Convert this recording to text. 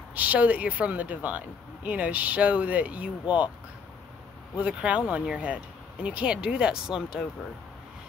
Show that you're from the divine. You know, show that you walk with a crown on your head. And you can't do that slumped over.